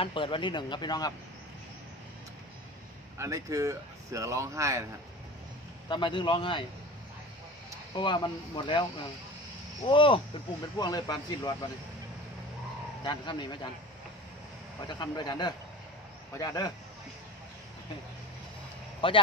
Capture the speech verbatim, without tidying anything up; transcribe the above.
านเปิดวันที่หนึ่งครับพี่น้องครับ อันนี้คือเสือร้องไห้นะฮะ ทำไมถึงร้องไห้ เพราะว่ามันหมดแล้วเออโอ้ เป็นปุ่มเป็นพวงเลยปานสิ้นหลอดบัดนี้จานคำนี้ไหมจานขอจะคำด้วยจานเด้อขอจานเด้อ ขอจาน